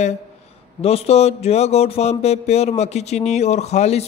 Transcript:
दोस्तों, Zoya goat farm पे pure मक्खी चीनी और खालिस।